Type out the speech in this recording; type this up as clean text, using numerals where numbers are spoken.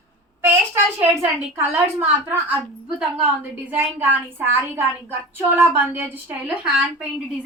Pastel shades అండి. Colours మాత్రం అద్భుతంగా ఉంది. డిజైన్ కానీ శారీ కానీ గచ్చోలా bandhej style hand paint design.